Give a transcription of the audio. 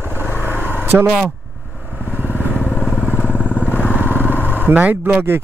चलो आओ, night blog.